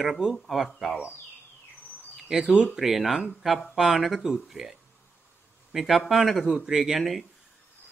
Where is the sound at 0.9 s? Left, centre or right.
Left.